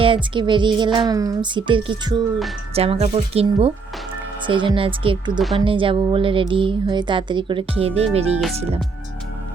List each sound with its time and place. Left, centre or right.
0.0 s speech: centre